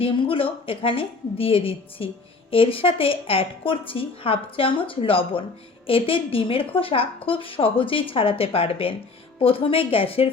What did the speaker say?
ডিমগুলো এখানে দিয়ে দিচ্ছি। এর সাথে অ্যাড করছি হাফ চামচ লবণ। এতে ডিমের খোসা খুব সহজেই ছাড়াতে পারবেন। প্রথমে গ্যাসের